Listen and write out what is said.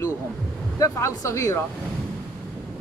تفعل صغيرة.